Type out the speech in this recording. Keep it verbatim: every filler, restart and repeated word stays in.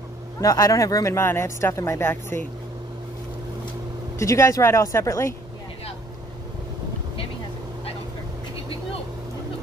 No, I don't have room in mine. I have stuff in my back seat. Did you guys ride all separately? Yeah. Yeah. Tammy has it. I don't care. We can, we can go.